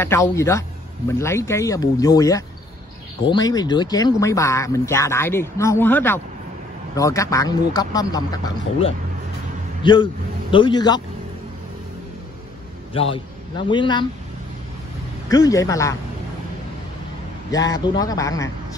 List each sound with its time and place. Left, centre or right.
0.0 s speech: centre
9.8 s speech: centre
12.9 s a man's voice: centre
15.2 s speech: centre
17.5 s speech: centre